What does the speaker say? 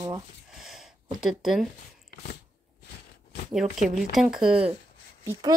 어쨌든 이렇게 밀탱크 미끄러.